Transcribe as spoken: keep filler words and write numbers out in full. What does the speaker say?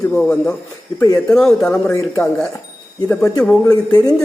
வந்தோம். இப்போ எத்தனாவது தலைமுறை இருக்காங்க? இதை பற்றி உங்களுக்கு தெரிஞ்ச.